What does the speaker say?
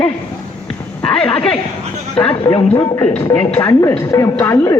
என் மூக்கு, என் கண்ணு, என் பல்லு.